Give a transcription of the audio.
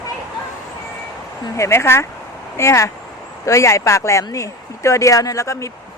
เห็นไหมคะ นี่ค่ะ ตัวใหญ่ปากแหลมนี่มีตัวเดียวเนี่ยแล้วก็มี